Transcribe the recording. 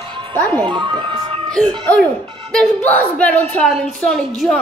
I'm in the best. Oh no, there's boss battle time in Sonic Jump.